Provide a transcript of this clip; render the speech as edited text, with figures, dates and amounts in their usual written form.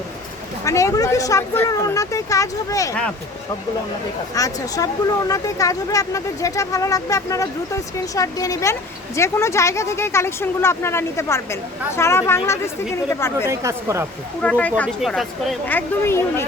মানে এগুলো কি সবগুলো ওড়নাতেই কাজ হবে? হ্যাঁ আপু, সবগুলো ওড়নাতেই কাজ। আচ্ছা, সবগুলো ওড়নাতেই কাজ হবে। আপনাদের যেটা ভালো লাগবে আপনারা দ্রুত স্ক্রিনশট দিয়ে নেবেন। যে কোনো জায়গা থেকে এই কালেকশনগুলো আপনারা নিতে পারবেন, সারা বাংলাদেশ থেকে নিতে পারবেন। পুরোটাই কাজ করা আপু, পুরো পুরোটাই কাজ করা, বডিতেই কাজ করা এবং একদমই ইউনিক।